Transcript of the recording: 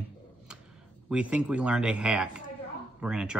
We think we learned a hack. We're gonna try.